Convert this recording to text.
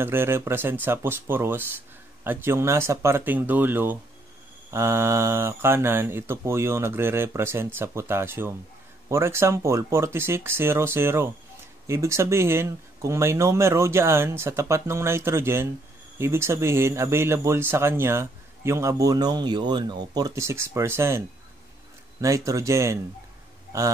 Nagre-represent sa phosphorus at yung nasa parteng dulo kanan, ito po yung nagre-represent sa potassium. For example, 4600. Ibig sabihin, kung may numero dyan sa tapat ng nitrogen, ibig sabihin available sa kanya yung abonong yun, o 46% nitrogen.